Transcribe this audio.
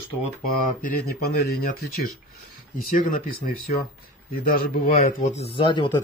Что вот по передней панели не отличишь. И Sega написано, и все. И даже бывает вот сзади вот.